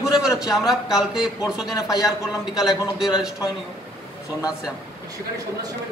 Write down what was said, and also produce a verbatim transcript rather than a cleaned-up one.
ঘুরে বেরোচ্ছে। আমরা কালকে পরশু দিন এফআইআর করলাম বিকাল, এখন অব্দি অ্যারেস্ট হয়নি সোমনাথ শ্যাম। সেখানে সোমনাথ শ্যামের।